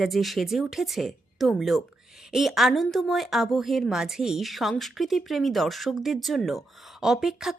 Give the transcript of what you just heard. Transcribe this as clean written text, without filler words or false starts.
যে সেজে উঠেছে তমলুক। এই আনন্দময় আবহের মাঝেই সংস্কৃতিপ্রেমী দর্শকদের জন্য অপেক্ষা।